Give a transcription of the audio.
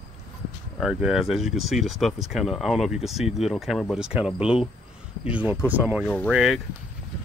All right, guys, as you can see, the stuff is kind of, I don't know if you can see it good on camera, but it's kind of blue. You just want to put some on your rag.